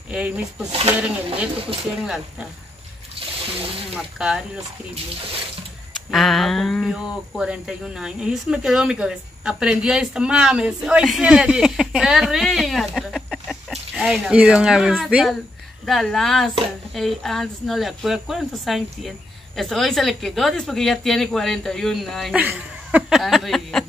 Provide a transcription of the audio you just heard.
Mis pusieron el leto, pusieron el altar. Macari lo escribió. Mi mamá cumplió 41 años. Y eso me quedó en mi cabeza. Aprendí a esta mami. Hoy sí le dije, se ríen atrás. Ay, no, ¿Y don Agustín? Da laza. Ey, antes no le acuerdo cuántos años tiene. Esto hoy se le quedó, dice, porque ya tiene 41 años. Están riendo.